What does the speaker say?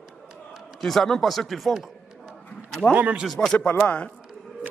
Qui ne savent même pas ce qu'ils font. Ah bon? Moi-même, je suis passé par là. Hein.